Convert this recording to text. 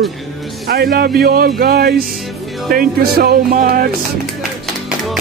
I love you all, guys. Thank you so much.